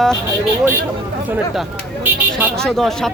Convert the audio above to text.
এবং ওই পিছনেরটা 710।